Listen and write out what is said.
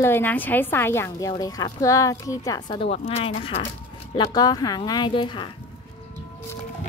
เลยนะใช้ทรายอย่างเดียวเลยค่ะ เพื่อที่จะสะดวกง่ายนะคะ แล้วก็หาง่ายด้วยค่ะ